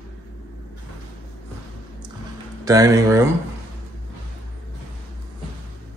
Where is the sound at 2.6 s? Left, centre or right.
Centre.